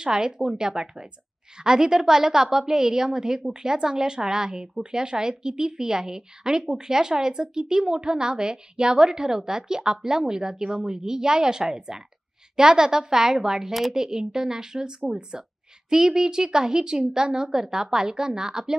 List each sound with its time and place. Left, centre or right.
0.0 s a woman's voice: centre